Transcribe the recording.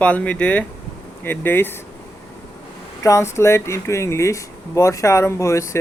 Palmy days. Translate into English. বর্ষা আরম্ভ হয়েছে।